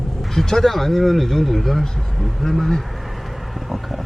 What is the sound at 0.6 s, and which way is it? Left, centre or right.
Speech, centre.